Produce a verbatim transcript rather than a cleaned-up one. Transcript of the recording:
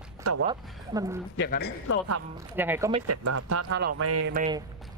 แต่ว่ามันอย่างนั้นเราทำยังไงก็ไม่เสร็จนะครับ ถ้าถ้าเราไม่ไม่